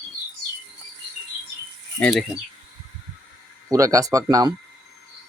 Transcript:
এই দেখেন পুরা গাছ পাকনা আম।